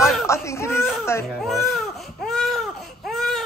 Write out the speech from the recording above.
I think it is that.